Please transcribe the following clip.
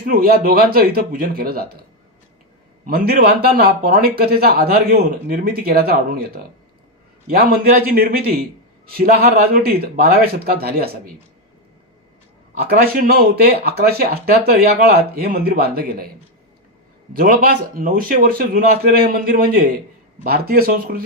विष्णू या दोघांचं इथं पूजन केलं जातं. मंदिर बांधताना पौराणिक कथेचा आधार घेऊन निर्मिती केल्याचं आढळून येतं. या मंदिराची निर्मिती शिलाहार राजवटीत 12व्या शतकात झाली असावी. 1109 ते 1178 या काळात हे मंदिर बांधलं गेलं आहे. जवळपास 900 वर्ष जुनं असलेलं हे मंदिर म्हणजे भारतीय संस्कृती.